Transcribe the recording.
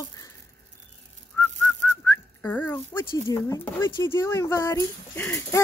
Earl, what you doing? What you doing, buddy?